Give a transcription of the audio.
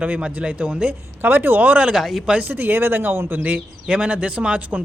20 మధ్యలో అయితే ఉంది. కాబట్టి ఓవరాల్గా ఈ పరిస్థితి ఏ విధంగా ఉంటుంది, ఏమైనా దిశ మార్చుకుంటుందా?